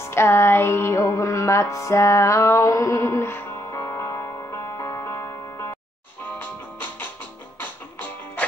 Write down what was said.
Sky over my town.